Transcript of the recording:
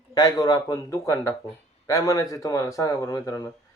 काय करू आपण? दुकान टाकू. काय म्हणायचं तुम्हाला सांगा बरं मित्रांनो.